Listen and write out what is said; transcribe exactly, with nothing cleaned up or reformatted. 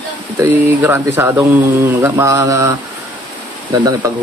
Ito ay garantisadong mga gandang ipag